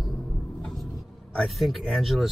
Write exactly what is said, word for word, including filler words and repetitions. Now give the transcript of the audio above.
I think Angela's